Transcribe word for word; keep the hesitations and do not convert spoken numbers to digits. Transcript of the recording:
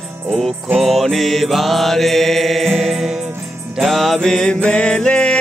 အိုခေါ်နေပါတယ်ဒါပေမဲ့လေ။